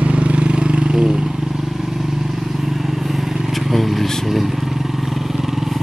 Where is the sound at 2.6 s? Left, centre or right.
Centre.